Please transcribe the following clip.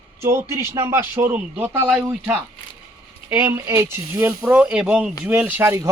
34 number showroom, দোতলায় উঠা MH Jewel pro এবং জুয়েল শাড়ি ঘর।